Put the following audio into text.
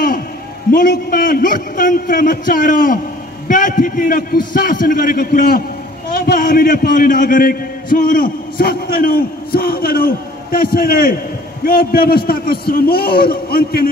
मुलुकमा लुटतन्त्र मचाएर व्यथिति र कुशासन गरेको कुरा अब हामी नेपाली नागरिक सहन सक्दैनौँ, सहँदैनौँ। त्यसैले यो व्यवस्थाको समूल अन्त्य।